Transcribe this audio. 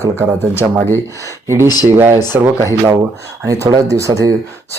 करा. त्यांच्या मागे ED, CBI सर्व काही लावं आणि थोड्याच दिवसात हे.